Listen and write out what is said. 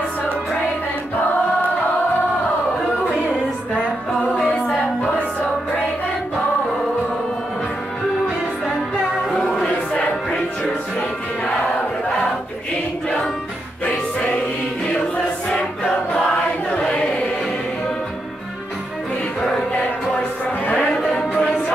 So brave and bold. Who is that boy? Who is that boy so brave and bold? Who is that man? Who is that preacher speaking out about the kingdom? They say he heals the sick, the blind, the lame. We've heard that voice from heaven.